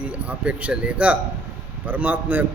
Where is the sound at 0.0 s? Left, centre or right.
Right.